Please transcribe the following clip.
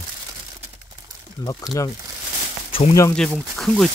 막 그냥 종량제 봉투 큰 거.